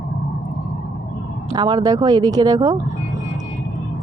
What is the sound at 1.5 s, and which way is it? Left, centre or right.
Speech, centre.